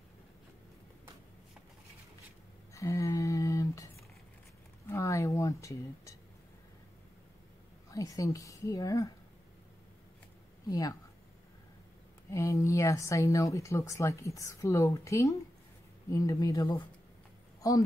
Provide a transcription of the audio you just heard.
And I want it, I think here. Yeah. And yes, I know it looks like it's floating in the middle of, on